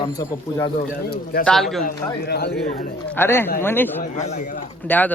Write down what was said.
आमचा पप्पू जाधव. टाल घेऊन. अरे मनीष द्या.